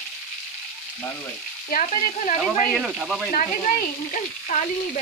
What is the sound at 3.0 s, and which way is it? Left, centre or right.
Speech, centre.